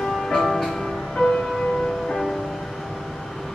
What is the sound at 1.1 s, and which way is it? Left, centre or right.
Music, centre.